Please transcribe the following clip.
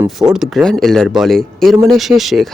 Fourth grand এল্ডার বলে, এর মানে সে শেখ।